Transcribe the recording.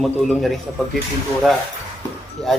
Tumutulong na rin sa pagpipintura. Si